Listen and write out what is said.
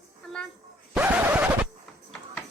Tamam.